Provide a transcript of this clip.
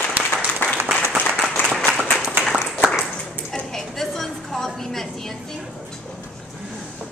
Okay, this one's called We Met Dancing.